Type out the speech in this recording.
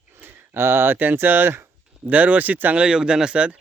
त्यांचं दरवर्षी चांगलं योगदान असतात.